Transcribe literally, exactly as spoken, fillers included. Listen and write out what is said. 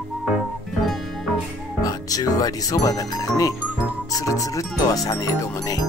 まあ十割そばだからね、つるつるっとはさねえどもね。